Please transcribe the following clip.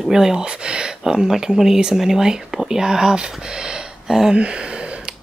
Really off, but I'm like, I'm going to use them anyway. But yeah, I have.